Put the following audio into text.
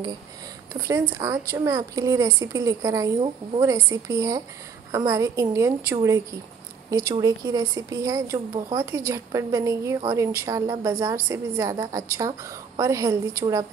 तो फ्रेंड्स, आज जो मैं आपके लिए रेसिपी लेकर आई हूँ वो रेसिपी है हमारे इंडियन चूड़े की। ये चूड़े की रेसिपी है जो बहुत ही झटपट बनेगी और इंशाअल्लाह बाज़ार से भी ज़्यादा अच्छा और हेल्दी चूड़ा।